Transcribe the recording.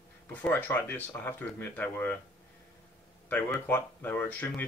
Before I tried this, I have to admit they were extremely